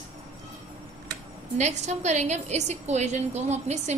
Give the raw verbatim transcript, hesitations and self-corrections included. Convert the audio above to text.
Next हम करेंगे, अब इस इक्वेशन को हम अपनी।